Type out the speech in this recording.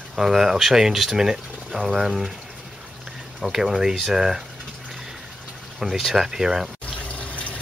I'll show you in just a minute. I'll get one of these tilapia out.